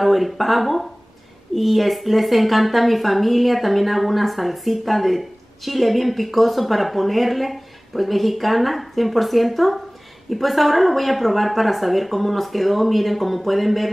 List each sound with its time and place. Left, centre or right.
0.0 s speech: centre